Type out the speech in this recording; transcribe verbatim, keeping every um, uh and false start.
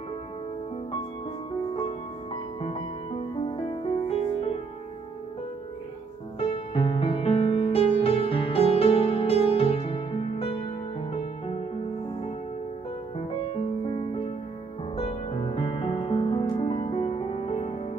(no speech)